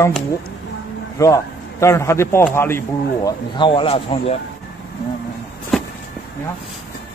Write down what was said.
足，是吧？但是他的爆发力不如我。你看我俩创建，你看。